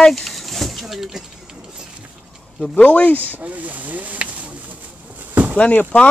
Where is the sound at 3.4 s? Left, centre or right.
Right.